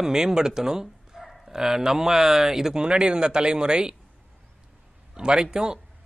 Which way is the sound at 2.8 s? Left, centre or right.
Right.